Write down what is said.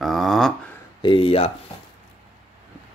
Đó thì.